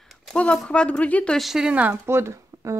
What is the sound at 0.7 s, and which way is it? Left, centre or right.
Speech, centre.